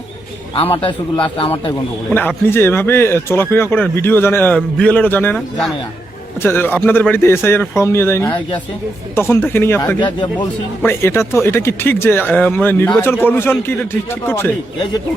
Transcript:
আমারটাই শুধু লাস্ট আমারটাই গন্ডগোল। মানে আপনি যে এভাবে চলাফেরা করেন, বিডিও জানে, বিএলআরও জানে না? জানে না। আচ্ছা, আপনাদের বাড়িতে এসআইআর ফর্ম নিয়ে যায়নি? হ্যাঁ, গেছে। তখন দেখেনি আপনাকে? হ্যাঁ, যে বলছি। মানে এটা কি ঠিক যে মানে নির্বাচন কমিশন কি এটা ঠিক ঠিক করছে? এই যে।